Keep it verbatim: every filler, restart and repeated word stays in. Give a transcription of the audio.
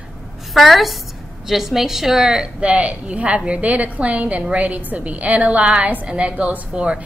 First, just make sure that you have your data cleaned and ready to be analyzed, and that goes for